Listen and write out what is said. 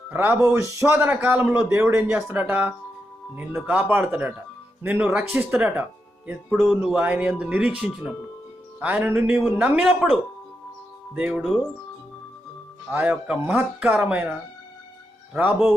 రాబో శోధన కాలంలో దేవుడు ఏం చేస్తాడట? నిన్ను కాపాడుతాడట, నిన్ను రక్షిస్తాడట. ఎప్పుడు? నువ్వు ఆయన యందు నిరీక్షించినప్పుడు, ఆయనను నీవు నమ్మినప్పుడు దేవుడు ఆ యొక్క మహత్కారమైన రాబో.